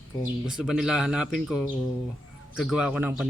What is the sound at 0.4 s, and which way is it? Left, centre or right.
Speech, centre.